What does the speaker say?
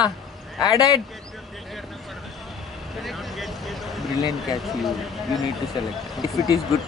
Added. Brilliant catch. You need to select. If it is good.